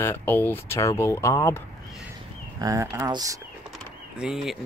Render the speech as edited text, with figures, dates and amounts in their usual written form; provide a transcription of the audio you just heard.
old terrible ARB as the